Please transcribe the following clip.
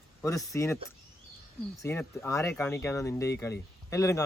ഒരു സീനത്ത് ആരെ കാണിക്കാനാ നിന്റെ ഈ കളി? എല്ലാവരും.